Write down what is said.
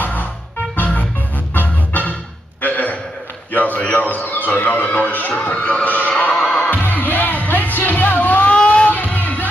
Yowza, yowza, another Noise Trip production. Yeah, put your